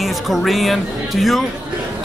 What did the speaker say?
Korean. To you,